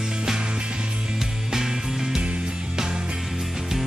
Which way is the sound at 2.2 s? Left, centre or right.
Right.